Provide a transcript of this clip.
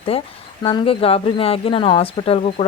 ನನಗೆ ಗಾಬರಿನೇ ಆಗಿ ನಾನು ಹಾಸ್ಪಿಟಲ್ಗೂ ಕೂಡ.